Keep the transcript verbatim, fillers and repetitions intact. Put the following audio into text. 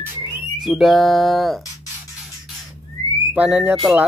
Sudah panennya telat.